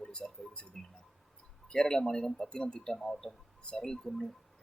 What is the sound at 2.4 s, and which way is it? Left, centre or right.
Speech, centre.